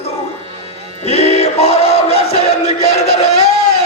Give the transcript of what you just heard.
ಈ ಮಾರಾವೇಷ ಎಂದು ಕೇಳಿದರೆ.